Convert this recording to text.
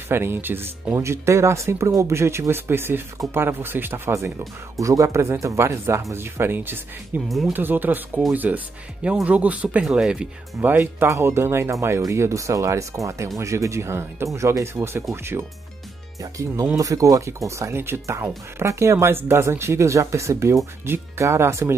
Diferentes, onde terá sempre um objetivo específico para você estar fazendo. O jogo apresenta várias armas diferentes e muitas outras coisas. E é um jogo super leve, vai estar rodando aí na maioria dos celulares com até 1 GB de RAM. Então joga aí se você curtiu. E aqui em nono ficou aqui com Silent Town. Para quem é mais das antigas já percebeu de cara a semelhança.